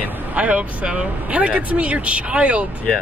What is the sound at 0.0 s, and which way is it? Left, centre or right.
Speech, right.